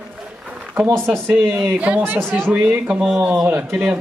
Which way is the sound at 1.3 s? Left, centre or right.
Centre.